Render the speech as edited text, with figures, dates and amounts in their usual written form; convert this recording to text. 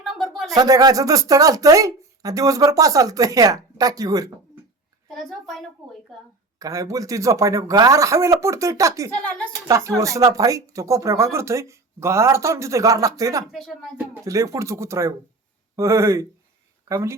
Number बोलाय. संध्याकाळचं दस्त घालतय आणि दिवसभर पास आलतय या टाकीवर. त्याला झोपाय नको होय का? काय बोलते झोपाय? गार हवेला पडतोय टाकी. चला लसूण. टाकीवर स्लाप आहे, तो कोपऱ्या काय करतोय, गार ताण देतोय, गार लागतोय ना. सांगितल्याशिवाय नाही जमत. ते लय पुढचं कुत्रा आहे हो. होय, काय म्हणली?